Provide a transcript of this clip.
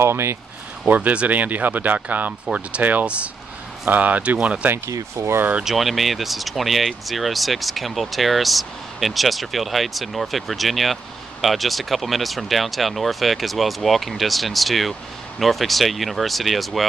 Call me or visit andyhubba.com for details. I do want to thank you for joining me. This is 2806 Kimball Terrace in Chesterfield Heights in Norfolk, Virginia. Just a couple minutes from downtown Norfolk, as well as walking distance to Norfolk State University as well.